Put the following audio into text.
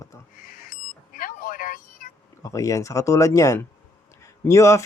Ito. No orders. Okay, yan. Sa katulad niyan. New.